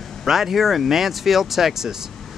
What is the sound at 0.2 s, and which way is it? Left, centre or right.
Speech, centre.